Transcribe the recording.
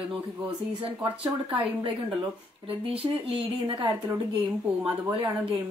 നോക്കിക്കോ, സീസൺ കുറച്ചുകൂടി കഴിയുമ്പോഴേക്കുണ്ടല്ലോ രതീഷ് ലീഡ് ചെയ്യുന്ന കാര്യത്തിലോട്ട് ഗെയിം പോകും. അതുപോലെയാണ് ഗെയിം.